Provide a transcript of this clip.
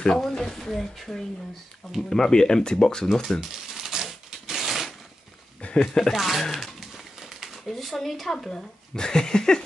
I wonder if they're trainers. It might be an empty box of nothing. Is this a new tablet?